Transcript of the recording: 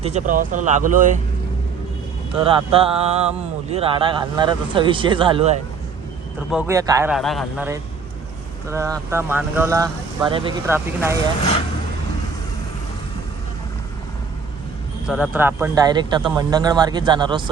त्याच्या प्रवासाला लागलो आहे. तर आता मुली राडा घालणार आहेत असा विषय चालू आहे. तर बघूया काय राडा घालणार आहेत. तर आता माणगावला बऱ्यापैकी ट्रॅफिक नाही आहे. चला तर आपण डायरेक्ट आता मंडणगड मार्गेच जाणार आहोत.